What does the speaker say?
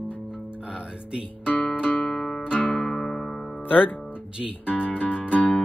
Is D. Third, G.